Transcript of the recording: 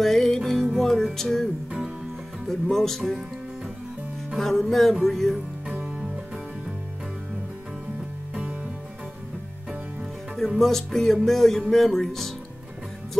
Maybe one or two, but mostly I remember you. There must be a million memories.